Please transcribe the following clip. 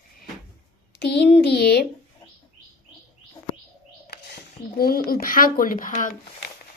3 দিয়ে গুণ ভাগ করলে ভাগ।